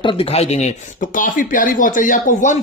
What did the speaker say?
दिखाई देंगे। तो काफी प्यारी वॉच है ये आपको।